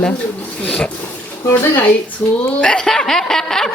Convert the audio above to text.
തൊട് കൈ.